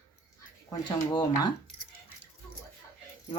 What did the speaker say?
కొంచెం ఓమా.